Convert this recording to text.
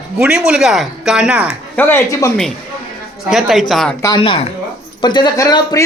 गुणी मुलगा काना. हे बघा याची मम्मी, ह्या ताईचा हा काना, पण त्याचं खरं नाव प्रिन्स.